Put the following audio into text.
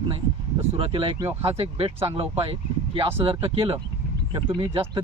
नाही. तर सुरुवातीला एकमेव हाच एक बेस्ट चांगला उपाय आहे की असं जर का केलं तर तुम्ही जास्त.